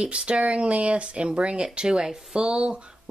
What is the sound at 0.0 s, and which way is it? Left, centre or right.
Speech, right.